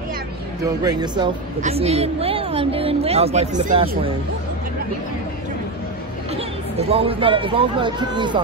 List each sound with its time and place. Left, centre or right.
0.8 s a woman's voice: centre
6.3 s speech: centre